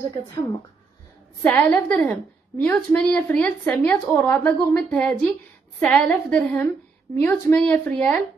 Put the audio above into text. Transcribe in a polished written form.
كتحمق. 9000 درهم، 180 الف ريال، 900 اورو. هاد la gourmette هادي 9000 درهم، 180 الف ريال.